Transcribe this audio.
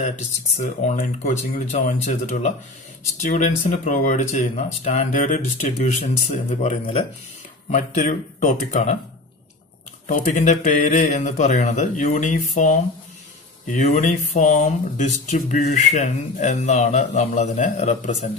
Statistics online കോച്ചിങ്ങിൽ join ചെയ്തിട്ടുള്ള സ്റ്റുഡൻസിന് provide ചെയ്യുന്ന സ്റ്റാൻഡേർഡ് ഡിസ്ട്രിബ്യൂഷൻസ് എന്ന് പറയുന്നതിലെ മറ്റൊരു ടോപ്പിക്കാണ്. ടോപ്പിക്കിന്റെ പേര് എന്ന് പറയുന്നത് യൂണിഫോം ഡിസ്ട്രിബ്യൂഷൻ എന്നാണ് നമ്മളതിനെ റെപ്രസെന്റ്.